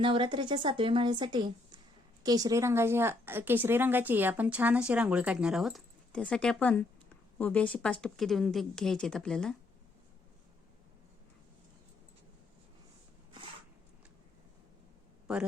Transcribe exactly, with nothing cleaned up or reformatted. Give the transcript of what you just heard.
नवरात्रीच्या सातव्या माळेसाठी केशरी रंगाच्या केशरी रंगाची आपण छान अशी रांगोळी काढणार आहोत. त्यासाठी आपण उभी अशी पाच टपके देऊन घ्यायचे आहेत आपल्याला. परत.